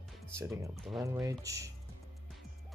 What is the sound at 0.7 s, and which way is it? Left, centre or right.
Speech, centre.